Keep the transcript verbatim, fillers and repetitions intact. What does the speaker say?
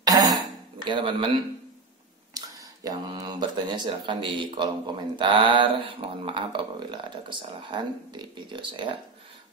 Demikian teman-teman, yang bertanya silahkan di kolom komentar. Mohon maaf apabila ada kesalahan di video saya.